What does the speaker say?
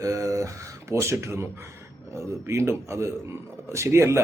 Post ഇട്ടിരുന്നു. അത് വീണ്ടും അത് ശരിയല്ല.